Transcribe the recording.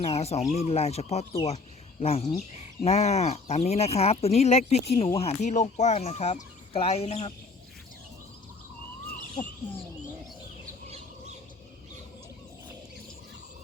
หนา2มิลลายเฉพาะตัวหลัง หน้าตามนี้นะครับ ตัวนี้เล็กพริกขี้หนูหาที่โล่งกว้างนะครับ ไกลนะครับ